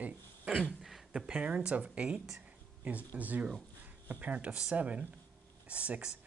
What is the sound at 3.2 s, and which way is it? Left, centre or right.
Speech, right.